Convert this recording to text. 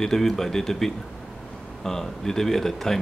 Little bit by little bit, little bit at a time.